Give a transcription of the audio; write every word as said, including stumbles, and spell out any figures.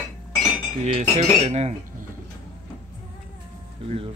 위에 세울 때는 여기.